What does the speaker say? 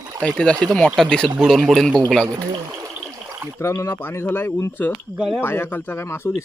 आता इथे जाशी तर मोठा दिसत, बुडून बुडून बघू लागत. मित्रांनो ना, पाणी झालंय उंच. गळ्यावर. पायाखालचा काय मासू दिसत.